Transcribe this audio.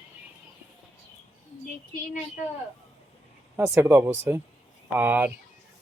দেখি না তো। হ্যাঁ, সেটা তো অবশ্যই। আর।